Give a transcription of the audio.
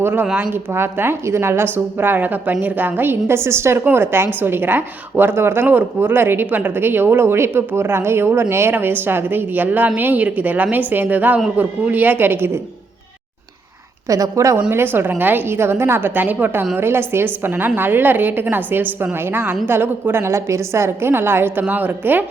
பொருளை வாங்கி பார்த்தேன். இது நல்லா சூப்பராக அழகாக பண்ணியிருக்காங்க. இந்த சிஸ்டருக்கும் ஒரு thanks சொல்லிக்கிறேன். ஒருத்தவங்க ஒரு பொருளை ரெடி பண்ணுறதுக்கு எவ்வளோ உழைப்பு போடுறாங்க, எவ்வளோ நேரம் வேஸ்ட் ஆகுது, இது எல்லாமே இருக்குது. இது எல்லாமே சேர்ந்து தான் அவங்களுக்கு ஒரு கூலியாக கிடைக்குது. இப்போ இந்த கூடை உண்மையிலே சொல்கிறேங்க, இதை வந்து நான் இப்போ தனிப்பட்ட முறையில் சேல்ஸ் பண்ணேன்னா நல்ல ரேட்டுக்கு நான் சேல்ஸ் பண்ணுவேன். ஏன்னா அந்த அளவுக்கு கூடை நல்லா பெருசாக இருக்குது, நல்லா அழுத்தமாகவும் இருக்குது.